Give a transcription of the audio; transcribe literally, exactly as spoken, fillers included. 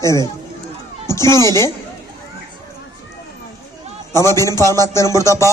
Evet. Bu kimin eli? Ama benim parmaklarım burada bağ.